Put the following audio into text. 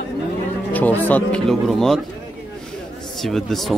400 кило буромад, 32 сом.